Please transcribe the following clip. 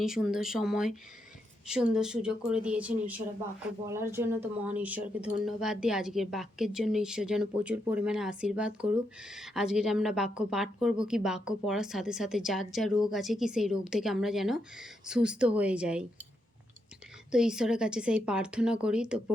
সুন্দর সময়, সুন্দর সুযোগ করে দিয়েছেন ঈশ্বরের বাক্য বলার জন্য। তো মহান ঈশ্বরকে ধন্যবাদ দিই আজকের বাক্যের জন্য। ঈশ্বর যেন প্রচুর পরিমাণে আশীর্বাদ করুক। আজকে যে আমরা বাক্য পাঠ করব, কি বাক্য পড়ার সাথে সাথে যার যা রোগ আছে কি সেই রোগ থেকে আমরা যেন সুস্থ হয়ে যাই। তো ঈশ্বরের কাছে সেই প্রার্থনা করি। তো।